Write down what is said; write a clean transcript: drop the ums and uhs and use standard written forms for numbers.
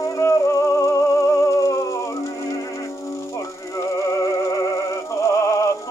Lieta.